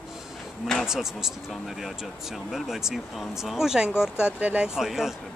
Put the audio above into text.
Մնացած ոստիկանների աջակցությամբ էլ, բայց ինքն անձամբ ուժ են գործադրել, այսինքն։ Հա, իհարկե։